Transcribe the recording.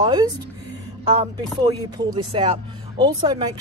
Closed before you pull this out. Also make